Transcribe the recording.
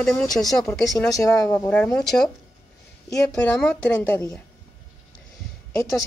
No dé mucho el sol porque si no se va a evaporar mucho. Y esperamos 30 días. Esto ha